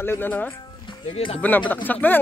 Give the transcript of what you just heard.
Le nanga. Gipin namba dakchakna.